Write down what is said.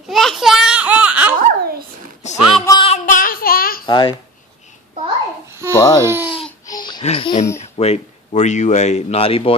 Say hi. Buzz. Buzz. And wait, were you a naughty boy?